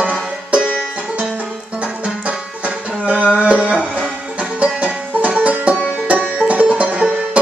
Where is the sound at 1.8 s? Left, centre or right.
Right.